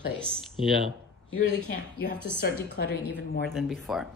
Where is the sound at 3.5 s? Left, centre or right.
Centre.